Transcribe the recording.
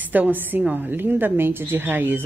Estão assim, ó, lindamente de raiz.